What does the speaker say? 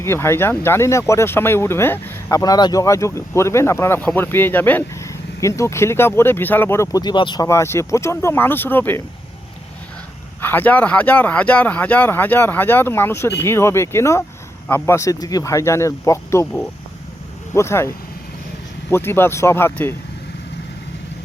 ভাইজান জানি না কটার সময় উঠবে, আপনারা যোগাযোগ করবেন, আপনারা খবর পেয়ে যাবেন। কিন্তু খিলকাপুরে বিশাল বড় প্রতিবাদ সভা আছে, প্রচণ্ড মানুষ হবে, হাজার হাজার হাজার হাজার হাজার হাজার মানুষের ভিড় হবে। কেন? আব্বাস সিদ্দিকী ভাইজানের বক্তব্য কোথায়? প্রতিবাদ সভাতে।